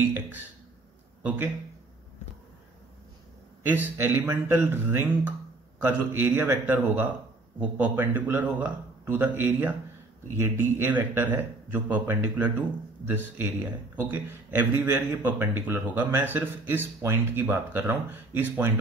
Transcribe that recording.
Dx। Okay, इस elemental ring का जो एरिया वेक्टर होगा वो परपेंडिकुलर होगा to the area. ये DA vector है जो perpendicular to this area है। ओके, एवरीवेयर ये परपेंडिकुलर होगा। मैं सिर्फ इस पॉइंट की बात कर रहा हूं, इस पॉइंट।